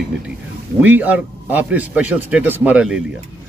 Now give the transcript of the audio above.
Dignity. We are, आपने special status हमारा ले लिया।